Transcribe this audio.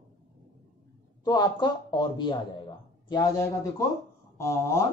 तो आपका और भी आ जाएगा। क्या आ जाएगा देखो, और।